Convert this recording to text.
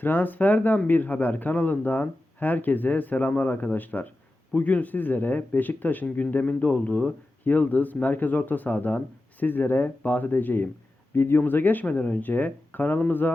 Transferden Bir Haber kanalından herkese selamlar arkadaşlar. Bugün sizlere Beşiktaş'ın gündeminde olduğu Yıldız merkez orta sahadan sizlere bahsedeceğim. Videomuza geçmeden önce kanalımıza